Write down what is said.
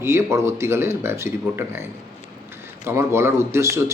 গিয়ে পরবর্তীকালে বায়োপসি রিপোর্টটা নেয়নি। তো আমার বলার উদ্দেশ্য হচ্ছে,